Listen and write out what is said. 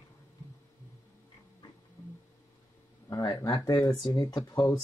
All right, Matt Davis, you need to post.